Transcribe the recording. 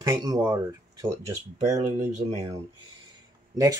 Paint and water till it just barely leaves a mound. Next,